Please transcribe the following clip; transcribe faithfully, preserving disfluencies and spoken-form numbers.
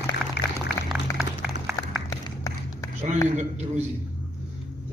Шановні друзі,